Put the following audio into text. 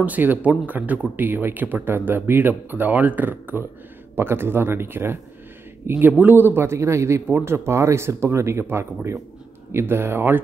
செய்த பொன் கன்றுக்குட்டி வைக்கப்பட்ட அந்த பீடம், அந்த ஆல்டருக்கு பக்கத்தில் தான் நான் நிற்கிறேன். இங்கே முழுவதும் பார்த்தீங்கன்னா இதை போன்ற பாறை சிற்பங்களை நீங்கள் பார்க்க முடியும். இந்த.